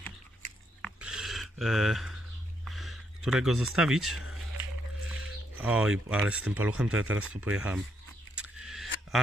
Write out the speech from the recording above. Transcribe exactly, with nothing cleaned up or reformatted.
E, którego zostawić. Oj, ale z tym paluchem to ja teraz tu pojechałem.